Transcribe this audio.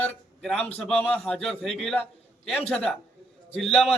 ગ્રામ સભામાં હાજર થઈ ગયેલા, તેમ છતાં જિલ્લામાં.